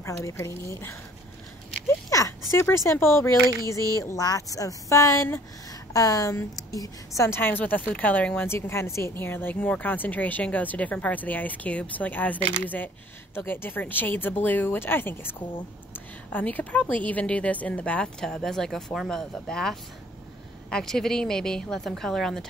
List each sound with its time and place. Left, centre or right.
0.0 s speech: left
2.0 s speech: left
5.9 s a woman's voice: left
7.2 s speech: left
8.5 s a woman's voice: left; by 22.5 s centre